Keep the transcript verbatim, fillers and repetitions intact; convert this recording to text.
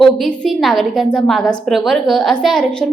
OBC नागरिकांचा मागास प्रवर्ग असे आरक्षण.